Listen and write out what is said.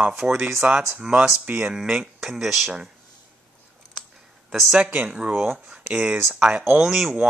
for these lots must be in mint condition. The second rule is I only